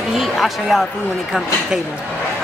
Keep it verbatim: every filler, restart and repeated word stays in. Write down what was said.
Eat. I'll show y'all the food when it comes to the table.